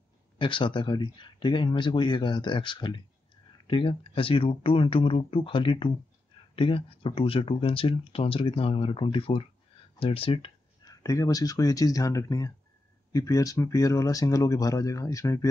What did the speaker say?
X आता है खाली, ठीक है, इनमें से कोई एक आ जाता है एक्स खाली, ठीक है। ऐसे ही √2 इंटू में √2 खाली 2, ठीक है, तो 2 से 2 कैंसिल, तो आंसर कितना आ गया हमारा 24, that's it, ठीक है। बस इसको ये चीज़ ध्यान रखनी है कि पेयर्स में पेयर वाला सिंगल होके बाहर आ जाएगा, इसमें।